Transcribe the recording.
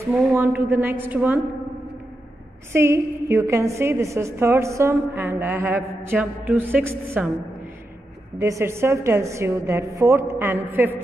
Move on to the next one. See, you can see this is third sum and I have jumped to sixth sum. This itself tells you that fourth and fifth.